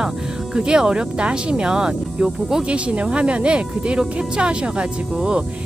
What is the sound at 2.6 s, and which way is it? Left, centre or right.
Speech, right.